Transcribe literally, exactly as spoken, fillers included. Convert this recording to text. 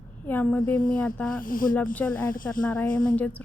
यामध्ये मी आता गुलाबजल ॲड करणार आहे, म्हणजेच.